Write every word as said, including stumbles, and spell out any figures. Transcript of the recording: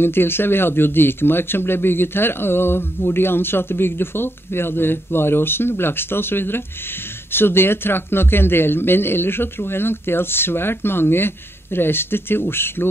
Til seg. Vi hadde jo Dikemark som ble bygget her, og hvor de ansatte bygdefolk. Vi hadde Varåsen, Blakstad og så videre. Så det trakk nok en del. Men ellers så tror jeg nok det at svært mange reiste til Oslo.